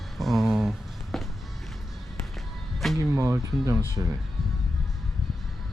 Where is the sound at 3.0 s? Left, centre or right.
Right.